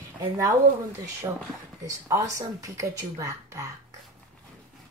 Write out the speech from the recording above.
And now we're going to show this awesome Pikachu backpack.